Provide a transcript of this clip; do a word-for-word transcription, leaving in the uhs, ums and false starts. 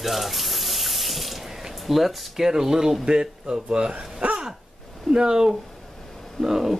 Uh, let's get a little bit of, uh, ah, no, no.